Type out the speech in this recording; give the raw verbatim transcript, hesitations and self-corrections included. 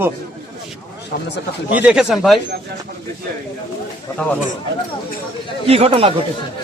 কি দেখেছেন ভাই? কি ঘটনা ঘটেছে?